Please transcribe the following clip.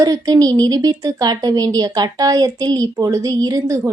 அவருக்கு நீ நிரூபித்து காட்ட வேண்டிய கட்டாயத்தில் இப்பொழுது இருந்து.